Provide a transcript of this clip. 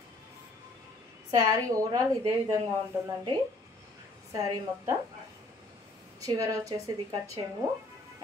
Sari overall ఇదే విధంగా ఉంటుందండి. శారీ మొత్తం చివర వచ్చేసి ఇది కచ్చెంగు.